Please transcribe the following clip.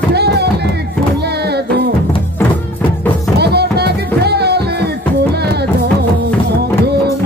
অলি কুলে গো, ডাকছে অলি কুলে গো। মধু।